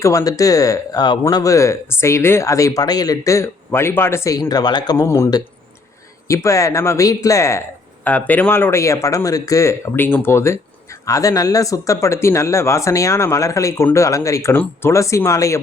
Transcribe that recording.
வந்துட்டு உணவு செய்து அதை படையலிட்டு வழிபாடு செய்கின்ற வழக்கமும் உண்டு. இப்போ நம்ம வீட்டில் பெருமாளுடைய படம் இருக்குது அப்படிங்கும்போது அதை நல்லா சுத்தப்படுத்தி நல்ல வாசனையான மலர்களை கொண்டு அலங்கரிக்கணும். துளசி மாலை.